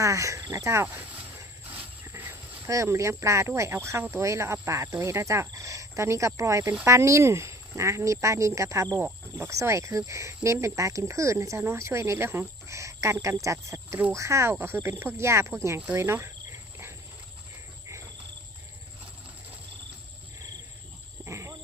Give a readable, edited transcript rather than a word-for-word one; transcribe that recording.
นะเจ้า เพิ่มเลี้ยงปลาด้วย เอาข้าวตวยแล้วเอาป๋าตวยนะเจ้า ตอนนี้ก็ปล่อยเป๋นปลานิลนะ มีปลานิลกับปลาบอก บอกสร้อย คือเน้นเป๋นปลากิ๋นพืชนะเจ้าเนาะ ช่วยในเรื่องของการกำจัดศัตรูข้าว ก็คือเป๋นพวกหญ้าพวกหยังตวยเนาะ